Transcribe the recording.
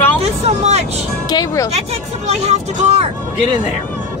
There's so much. Gabriel. That takes up like half the car. Well, get in there.